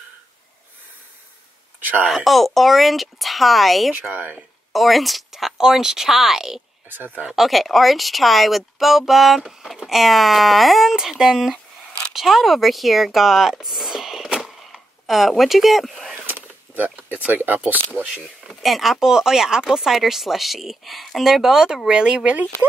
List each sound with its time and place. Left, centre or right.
1.8 s a sound: right
2.0 s speech: centre
4.1 s speech: right
4.7 s speech: centre
6.9 s speech: right
7.3 s speech: centre
16.3 s a sound: right
17.1 s speech: right
18.0 s speech: right
18.5 s speech: centre; by 22.7 s right